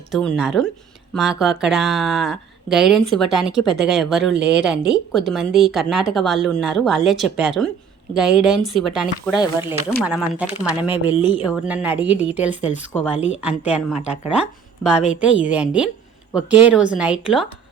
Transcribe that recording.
చెప్తూ ఉన్నారు. మాకు అక్కడ గైడెన్స్ ఇవ్వటానికి పెద్దగా ఎవ్వరూ లేరండి. కొద్దిమంది కర్ణాటక వాళ్ళు ఉన్నారు, వాళ్ళే చెప్పారు. గైడెన్స్ ఇవ్వటానికి కూడా ఎవరు లేరు. మనం అంతటికి మనమే వెళ్ళి ఎవరినన్నా అడిగి డీటెయిల్స్ తెలుసుకోవాలి అంతే అనమాట. అక్కడ బావి అయితే ఇదే అండి. ఒకే రోజు నైట్లో.